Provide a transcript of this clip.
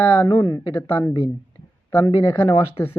নুন, এটা তানবিন, তানবিন এখানেও আসতেছে।